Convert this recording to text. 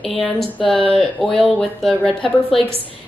And the oil with the red pepper flakes.